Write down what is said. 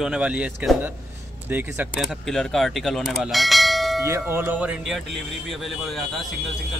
होने वाली है इसके अंदर, देख ही सकते हैं, सब किलर का आर्टिकल होने वाला है। ये all over India delivery भी अवेलेबल हो जाता है, सिंगल सिंगल।